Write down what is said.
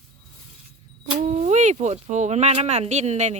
อุ้ย โพดโพ มันมานำอันดินได้นี่